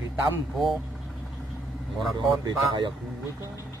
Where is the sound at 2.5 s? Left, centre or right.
Right.